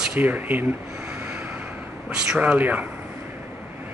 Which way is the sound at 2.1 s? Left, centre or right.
Centre.